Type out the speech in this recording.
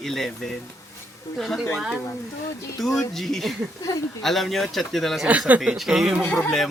11. 21. 2G. Alam nyo, chat nyo na lang sila sa page. Kayo yung problema.